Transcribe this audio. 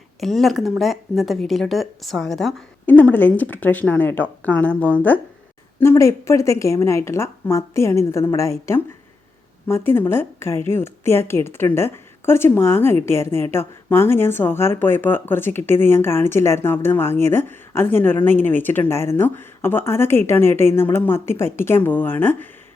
എല്ലാവർക്കും നമ്മുടെ ഇന്നത്തെ വീഡിയോയിലോട്ട് സ്വാഗതം. ഇന്ന് നമ്മുടെ ലഞ്ച് പ്രിപ്പറേഷനാണ് കേട്ടോ കാണാൻ പോകുന്നത്. നമ്മുടെ എപ്പോഴത്തെ കേമനായിട്ടുള്ള മത്തിയാണ് ഇന്നത്തെ നമ്മുടെ ഐറ്റം. മത്തി നമ്മൾ കഴുകി വൃത്തിയാക്കി എടുത്തിട്ടുണ്ട്. കുറച്ച് മാങ്ങ കിട്ടിയായിരുന്നു കേട്ടോ. മാങ്ങ ഞാൻ സോഹാറിൽ പോയപ്പോൾ കുറച്ച് കിട്ടിയത് ഞാൻ കാണിച്ചില്ലായിരുന്നു, അവിടുന്ന് വാങ്ങിയത്. അത് ഞാൻ ഒരെണ്ണം ഇങ്ങനെ വെച്ചിട്ടുണ്ടായിരുന്നു. അപ്പോൾ അതൊക്കെ ഇട്ടാണ് കേട്ടോ ഇന്ന് നമ്മൾ മത്തി പറ്റിക്കാൻ പോവുകയാണ്.